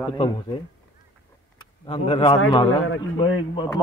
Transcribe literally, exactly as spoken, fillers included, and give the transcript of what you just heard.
तो भूसे अंदर रात मांग रहा।